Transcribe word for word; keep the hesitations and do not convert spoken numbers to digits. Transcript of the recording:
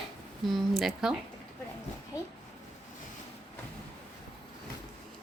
হুম, দেখাও। একটা একটা করে আমি দেখাই।